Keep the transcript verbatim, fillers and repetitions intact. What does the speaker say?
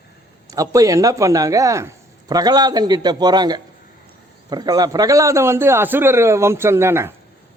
அப்போ என்ன பண்ணாங்க, பிரகலாதன் கிட்ட போகிறாங்க. பிரகலா பிரகலாதன் வந்து அசுரர் வம்சம் தானே.